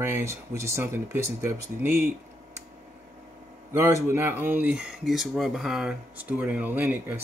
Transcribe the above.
Range, which is something the Pistons desperately need. Garza will not only get some run behind Stewart and Olynyk, as